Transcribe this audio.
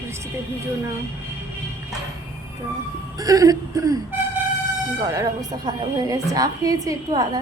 বৃষ্টিতে ভিজো না। তো গলার অবস্থা খারাপ হয়ে গেছে। চা খেয়েছি একটু আদা।